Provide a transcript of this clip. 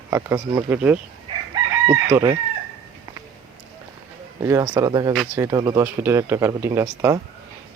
আকাশ মার্কেটের উত্তরে। এই যে রাস্তাটা দেখা যাচ্ছে, এটা হলো 10 ফিটের একটা কার্পেটিং রাস্তা।